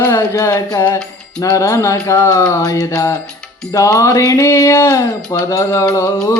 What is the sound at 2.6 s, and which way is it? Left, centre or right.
Music, left.